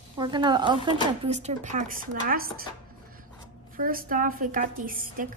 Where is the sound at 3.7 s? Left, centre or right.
Right.